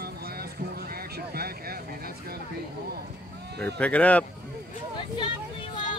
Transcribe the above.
Last corner action back at me. That's got to be long. Better pick it up. Good job, Lilo.